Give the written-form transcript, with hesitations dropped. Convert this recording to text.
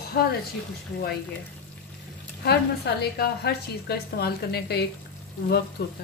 बहुत अच्छी खुशबू आई है। हर मसाले का, हर चीज़ का इस्तेमाल करने का एक वक्त होता है।